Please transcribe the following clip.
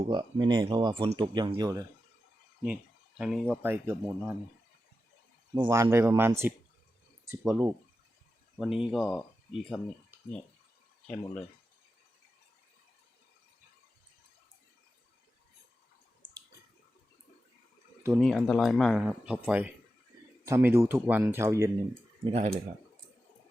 ก็ไม่แน่เพราะว่าฝนตกอย่างเดียวเลย นี่ทางนี้ก็ไปเกือบหมดแล้วนี่ เมื่อวานไปประมาณ10กว่าลูก วันนี้ก็อีกครับนี่เนี่ย ใช่หมดเลย ตัวนี้อันตรายมากนะครับท็อปไฟ ถ้าไม่ดูทุกวันเช้าเย็นนี่ไม่ได้เลยครับ